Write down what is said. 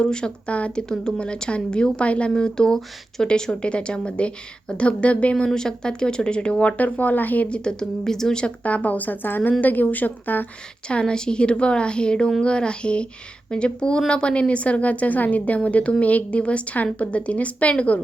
करू शकता. तिथून तुम्हाला छान व्ह्यू पाहायला मिळतो. छोटे छोटे त्याच्यामध्ये धबधबे म्हणू शकतात किंवा छोटे छोटे वॉटरफॉल आहेत, जिथं तुम्ही भिजू शकता, पावसाचा आनंद घेऊ शकता. छान अशी हिरवळ आहे, डोंगर आहे, म्हणजे पूर्णपणे निसर्गाच्या सानिध्यामध्ये तुम्ही एक दिवस छान पद्धतीने स्पेंड करू.